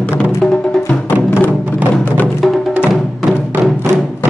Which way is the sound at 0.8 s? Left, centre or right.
Left.